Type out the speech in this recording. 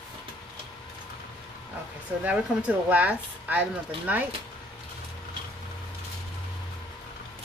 Okay, so now we're coming to the last item of the night.